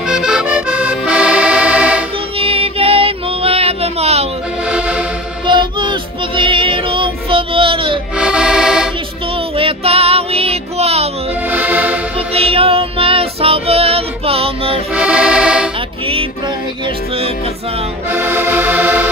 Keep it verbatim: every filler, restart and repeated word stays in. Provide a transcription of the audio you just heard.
Que ninguém me leve a mal, vou-vos pedir um favor. Isto é tal e qual. Pedia uma salva de palmas aqui para este casal.